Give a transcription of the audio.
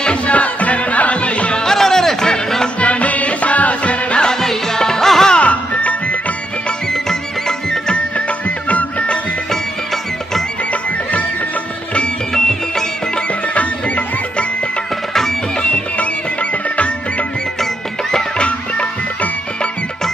శరణాలయ్యా. అరెరెరె. శరణం గణేశ శరణాలయ్యా. ఆహా.